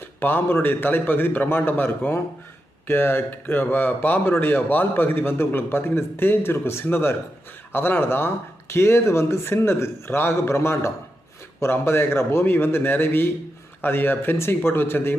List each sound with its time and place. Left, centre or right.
0.2 s a man's voice: left